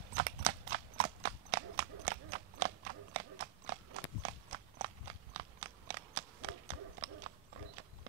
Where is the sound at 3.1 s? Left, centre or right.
Centre.